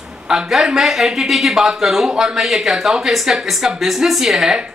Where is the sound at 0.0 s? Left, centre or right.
Centre.